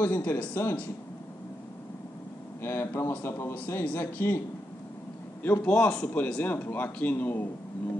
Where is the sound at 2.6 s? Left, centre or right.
Left.